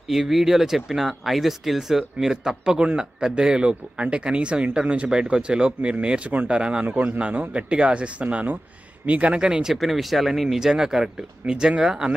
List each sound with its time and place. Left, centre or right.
0.1 s speech: centre
6.9 s a man's voice: right
7.2 s speech: right
9.8 s speech: centre